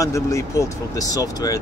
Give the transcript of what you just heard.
Randomly pulled from the software.